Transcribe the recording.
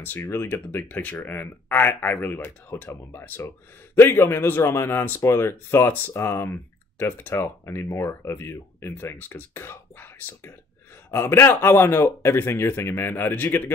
So you really get the big picture, and I really liked Hotel Mumbai. So there you go, man. Those are all my non-spoiler thoughts. Dev Patel, I need more of you in things because, wow, he's so good. But now I want to know everything you're thinking, man. Did you get to go